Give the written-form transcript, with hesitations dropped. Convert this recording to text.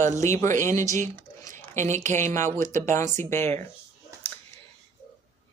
Libra energy, and it came out with the bouncy bear.